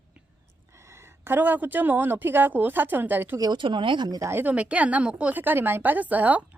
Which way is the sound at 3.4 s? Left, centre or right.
Right.